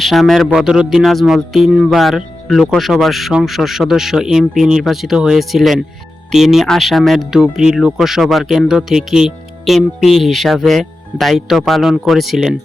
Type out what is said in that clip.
আসামের বদরুদ্দিন আজমল তিনবার লোকসভার সংসদ সদস্য এমপি নির্বাচিত হয়েছিলেন। তিনি আসামের ধুবড়ী লোকসভার কেন্দ্র থেকে এমপি হিসাবে দায়িত্ব পালন করেছিলেন।